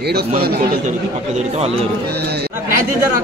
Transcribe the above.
మనం ఫోటోలు జరుగుతాయి, పక్క జరుగుతాం, వాళ్ళు జరుగుతాం.